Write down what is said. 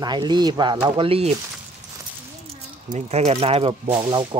นายรีบอ่ะเราก็รีบ นี่ถ้าเกิดนายแบบบอกเราก่อน